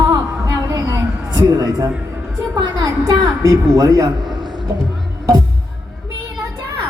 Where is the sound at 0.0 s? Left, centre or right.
Right.